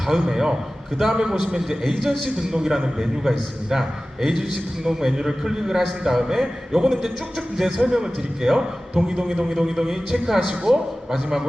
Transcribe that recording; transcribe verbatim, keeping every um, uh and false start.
다음에요. 그 다음에 보시면 이제 에이전시 등록이라는 메뉴가 있습니다. 에이전시 등록 메뉴를 클릭을 하신 다음에 요거는 이제 쭉쭉 이제 설명을 드릴게요. 동의, 동의, 동의, 동의, 동의 체크하시고 마지막으로.